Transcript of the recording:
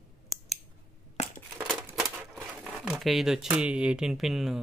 Okay, ఇది వచ్చి 18 pin.